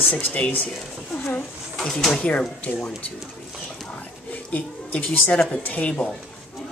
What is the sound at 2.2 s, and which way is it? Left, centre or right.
Speech, left.